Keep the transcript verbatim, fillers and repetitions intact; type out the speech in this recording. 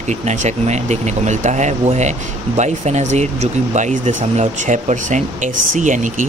कीटनाशक में देखने को मिलता है वो है बाईफेनाजेट, जो कि बाईस दशमलव छः percent S C यानी कि।